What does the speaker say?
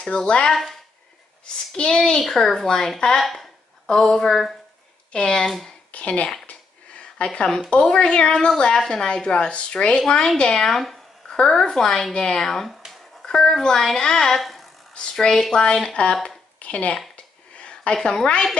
To the left, skinny curved line up, over, and connect. I come over here on the left and I draw a straight line down, curved line down, curved line up, straight line up, connect. I come right